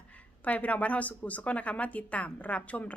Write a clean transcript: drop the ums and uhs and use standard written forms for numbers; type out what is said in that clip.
พ่อแม่พี่น้องบ้านเฮาสุขุสุขนะคะ มาติดตามรับชม